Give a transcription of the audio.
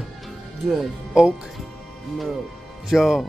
J. Oak. No. J.